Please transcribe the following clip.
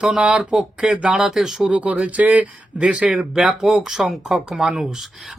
প্রার্থনার পক্ষে দাঁড়াতে শুরু করেছে দেশের ব্যাপক সংখ্যক মানুষ।